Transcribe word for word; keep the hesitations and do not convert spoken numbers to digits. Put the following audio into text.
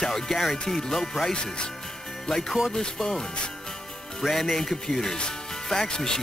Our guaranteed low prices, like cordless phones, brand name computers, fax machines.